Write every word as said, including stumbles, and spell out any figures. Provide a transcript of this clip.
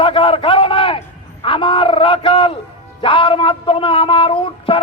থাকার কারণে আমার রাখাল, যার মাধ্যমে আমার উট।